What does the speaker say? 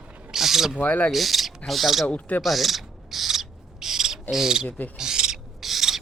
আসলে ভয় লাগে, হালকা হালকা উঠতে পারে। এই যে দেখেন।